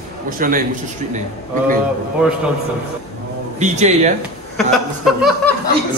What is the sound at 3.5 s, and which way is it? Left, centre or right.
Speech, centre.